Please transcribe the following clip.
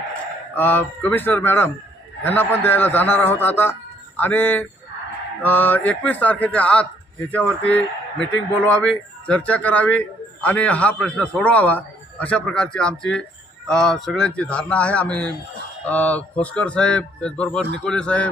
Commissioner madam यांना पण द्यायला जाणार आहोत आता. आणि 21 तारखेच्या आत याच्यावरती मीटिंग बोलवावी, चर्चा करावी आणि हा प्रश्न सोडवावा, अशा प्रकारची आमची सगळ्यांची धारणा आहे. आम्ही खोसकर साहेब, त्याचबरोबर निकोले साहेब.